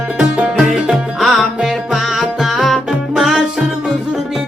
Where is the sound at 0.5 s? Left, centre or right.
Centre.